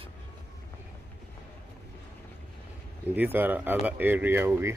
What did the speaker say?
In this other area we